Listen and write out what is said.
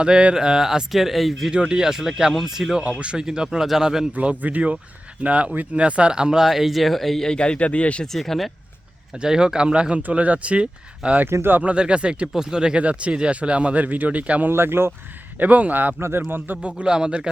আমাদের আজকের এই ভিডিওটি আসলে কেমন ছিল অবশ্যই কিন্তু আপনারা জানাবেন। ব্লগ ভিডিও না উইথ নেচার, আমরা এই যে এই গাড়িটা দিয়ে এসেছি এখানে। যাই হোক, আমরা এখন চলে যাচ্ছি, কিন্তু আপনাদের কাছে একটি প্রশ্ন রেখে যাচ্ছি যে আসলে আমাদের ভিডিওটি কেমন লাগলো এবং আপনাদের মন্তব্যগুলো আমাদের কাছে।